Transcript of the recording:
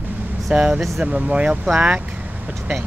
So this is a memorial plaque. What you think?